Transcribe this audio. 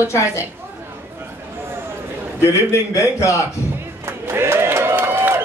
Blecharczyk. Good evening, Bangkok. Yeah.